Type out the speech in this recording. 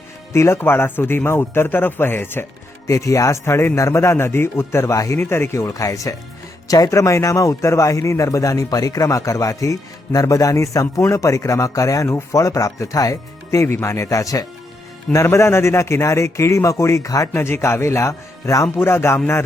તિલકવાડા સુધીમાં ઉત્તર તરફ વહે છે. તેથી આ સ્થળે નર્મદા નદી ઉત્તર વાહિની તરીકે ઓળખાય છે. ચૈત્ર મહિનામાં ઉત્તર વાહિની નર્મદાની પરિક્રમા કરવાથી નર્મદાની સંપૂર્ણ પરિક્રમા કર્યાનું ફળ પ્રાપ્ત થાય તેવી માન્યતા છે. નર્મદા નદીના કિનારે કીડી મકોડી ઘાટ નજીક આવેલા રામપુરા ગામના.